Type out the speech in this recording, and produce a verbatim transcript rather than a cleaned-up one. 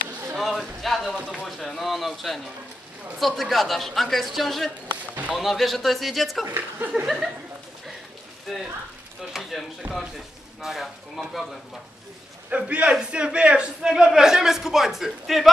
No, jadę w autobusie, no, na uczelni. Co ty gadasz? Anka jest w ciąży? Ona wie, że to jest jej dziecko? Ty, ktoś idzie, muszę kończyć. Nara, bo mam problem chyba. F B I, F B I, wszyscy na glebę! Weźmiemy skubańcy! Ty,